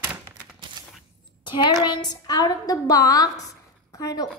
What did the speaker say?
Terrence out of the box, kind of.